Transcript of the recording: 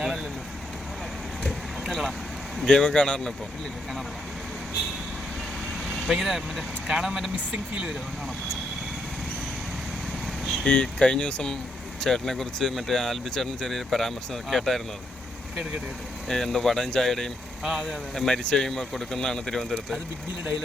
ഞാനല്ലല്ലോ, അല്ലടാ. ഗെയിമൊക്കെ കാണാറുണ്ട് ഇപ്പോൾ? ഇല്ലില്ല, കാണാറില്ല. ഭയങ്കര മറ്റേ കാണാൻ മറ്റേ മിസ്സിങ് ഫീൽ വരും, അതുകൊണ്ടാണ്. ഈ കഴിഞ്ഞ ദിവസം ചേട്ടനെ കുറിച്ച് മറ്റേ ആൽബി ചേട്ടൻ ചെറിയൊരു പരാമർശം കേട്ടായിരുന്നു അത്? കേട്ട് കേട്ട് കേട്ട്. എന്തോ വടൻ ചായയുടെയും ആ, അതെ അതെ. മരിച്ചു കഴിയുമ്പോൾ കൊടുക്കുന്നതാണ് തിരുവനന്തപുരത്ത്. അത് ബിഗ് ബിയിലെ.